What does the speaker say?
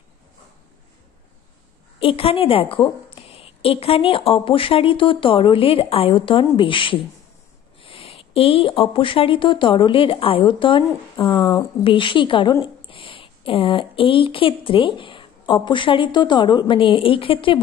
এখানে দেখো, এখানে অপসারিত তরলের আয়তন বেশি। এই অপসারিত তরলের আয়তন বেশি কারণ এই ক্ষেত্রে অপসারিত তরল মানে এই ক্ষেত্রে।